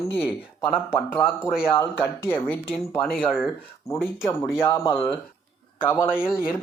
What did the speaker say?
பணப்பற்றாக்குறையால் கட்டிய வீட்டின் பணிகள் முடிக்க முடியாமல் கவலையில்.